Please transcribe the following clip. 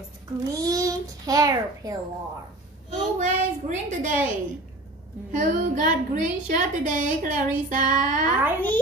Green caterpillar. Who wears green today? Who got green shirt today, Clarissa? I.